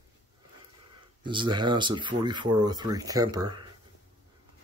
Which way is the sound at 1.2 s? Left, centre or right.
Centre.